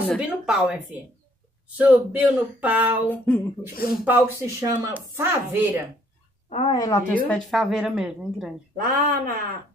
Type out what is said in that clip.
Subi no pau, minha filha. Subiu no pau, um pau que se chama faveira. Ah, é, lá tem os pés de faveira mesmo, hein, grande. Lá na...